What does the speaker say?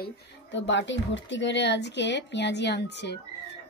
তো বাটি ভর্তি করে আজকে পেঁয়াজি আনছে।